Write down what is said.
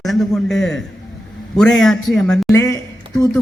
கலந்து கொண்டு உரையாற்றி அமர்ந்தே.